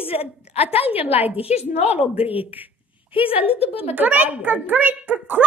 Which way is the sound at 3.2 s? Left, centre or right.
Right.